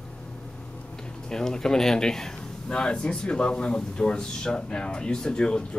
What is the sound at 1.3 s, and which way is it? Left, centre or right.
Speech, centre.